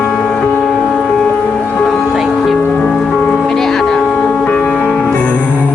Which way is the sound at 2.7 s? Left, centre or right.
Centre.